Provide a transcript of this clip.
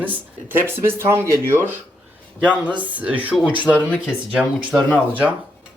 Tepsimiz tam geliyor. Yalnız şu uçlarını keseceğim. Uçlarını alacağım.